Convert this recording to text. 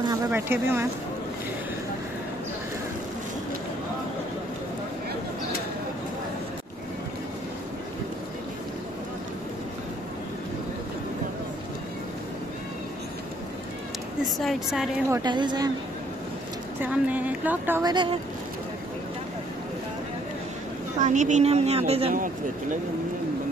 यहाँ पे बैठे भी हुए हैं। इस साइड सारे होटल्स हैं, सामने क्लॉक टावर है। पानी पीने हमने यहाँ पे।